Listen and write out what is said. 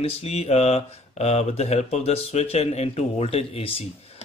With the help of the switch and into voltage AC.